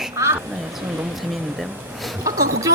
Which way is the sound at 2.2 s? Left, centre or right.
Right.